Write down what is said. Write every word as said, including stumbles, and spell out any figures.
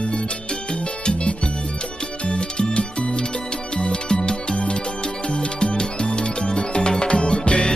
¿Por qué?